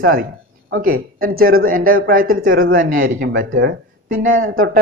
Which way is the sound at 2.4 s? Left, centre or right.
Right.